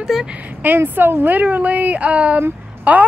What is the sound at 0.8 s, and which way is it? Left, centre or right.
Speech, right.